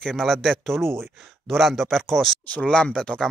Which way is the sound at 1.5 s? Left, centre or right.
Centre.